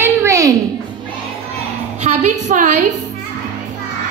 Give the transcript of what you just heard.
When. Habit 5.